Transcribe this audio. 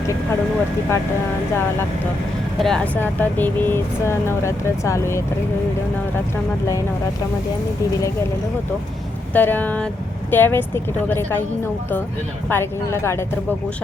Ticket फाडून वरती जावं लागतं. तर असं आता देवीचं नवरात्र चालू आहे. तर हे व्हिडिओ नवरात्रामधला आहे. नवरात्रामध्ये आम्ही देवीला गेलेलो होतो. तर त्यावेळेस तिकीट वगैरे काही नव्हतं. पार्किंगला गाड्या तर बघू.